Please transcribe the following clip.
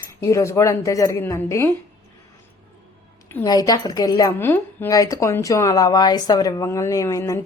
ఈరోజు కూడా అంతే జరిగిందండి. ఇంకా అయితే అక్కడికి వెళ్ళాము. ఇంకా అయితే కొంచెం అలా వాయిస్ ఎవరు ఇవ్వగానే ఏమైందంటే.